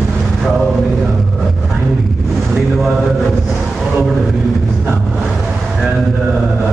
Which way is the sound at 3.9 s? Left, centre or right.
Centre.